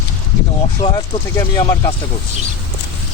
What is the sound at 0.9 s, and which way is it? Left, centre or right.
Speech, centre.